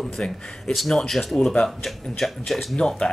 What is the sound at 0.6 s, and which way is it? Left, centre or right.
Speech, centre.